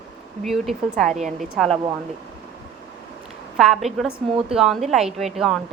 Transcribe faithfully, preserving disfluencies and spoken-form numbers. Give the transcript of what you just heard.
Beautiful sari అండి, చాలా బాగుంది. ఫ్యాబ్రిక్ కూడా స్మూత్గా ఉంది, లైట్ వెయిట్గా ఉంటుంది.